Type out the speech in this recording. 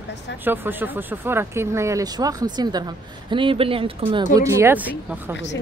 شوفوا شوفوا شوفوا، راه كاين هنايا les choix 50 درهم. هنا يبان لي عندكم بوديات، واخا.